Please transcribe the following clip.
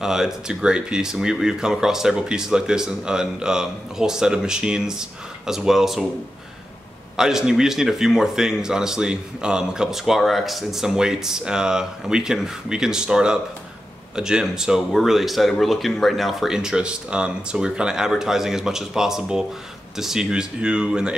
It's a great piece, and we've come across several pieces like this and a whole set of machines as well. So we just need a few more things, honestly, a couple squat racks and some weights, and we can start up a gym. So we're really excited. We're looking right now for interest. So we're kind of advertising as much as possible to see who's who in the